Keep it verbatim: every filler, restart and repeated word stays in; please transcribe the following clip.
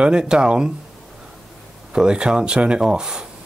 Turn it down, but they can't turn it off.